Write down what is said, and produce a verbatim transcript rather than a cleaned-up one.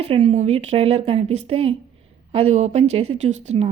Friend movie trailer కనిపిస్తే అది open చేసి చూస్తున్నాను.